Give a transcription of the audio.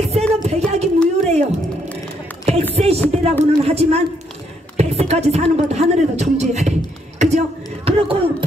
100세는 백약이 무효래요. 100세 시대라고는 하지만 100세까지 사는 건 하늘에서 정지해야 돼. 그죠? 그렇고.